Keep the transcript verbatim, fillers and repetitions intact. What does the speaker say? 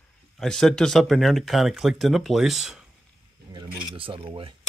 I set this up in there and it kind of clicked into place. I'm gonna move this out of the way.